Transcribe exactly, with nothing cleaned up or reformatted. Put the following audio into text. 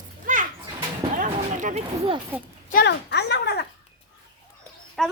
কিছু আছে, চলো আল্লাহ করা যাক।